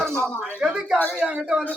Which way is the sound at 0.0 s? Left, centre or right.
Centre.